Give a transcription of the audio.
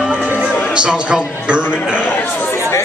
The song's called Burn It Down.